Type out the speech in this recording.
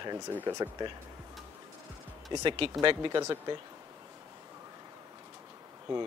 Hand से भी कर सकते हैं, इससे किक बैक भी कर सकते हैं।